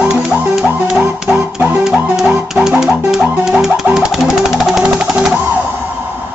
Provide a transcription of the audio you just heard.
(no speech)